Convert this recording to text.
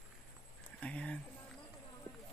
Ayan.